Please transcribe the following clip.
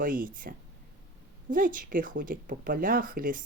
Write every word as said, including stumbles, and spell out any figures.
Боїться. Зайчики ходять по полях, лісах.